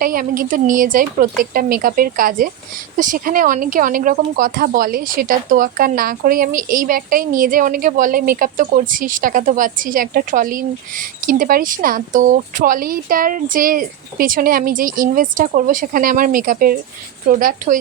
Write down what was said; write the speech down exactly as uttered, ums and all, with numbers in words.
আমি কিন্তু নিয়ে যাই প্রত্যেকটা মেকআপের কাজে। তো সেখানে অনেকে অনেক রকম কথা বলে, সেটা তোয়াক্কা না করেই আমি এই ব্যাগটাই নিয়ে যাই। অনেকে বলে মেকআপ তো করছিস, টাকা তো পাচ্ছিস, একটা ট্রলি কিনতে পারিস না? তো ট্রলিটার যে পেছনে আমি যেই ইনভেস্টটা করবো, সেখানে আমার মেকআপের প্রোডাক্ট হয়ে।